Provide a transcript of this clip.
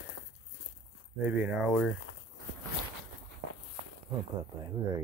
Maybe an hour. Oh, Popeye, where are you?